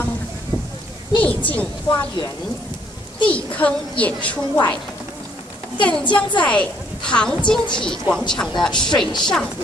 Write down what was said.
秘境花园、地坑演出外，更将在糖晶体广场的水上。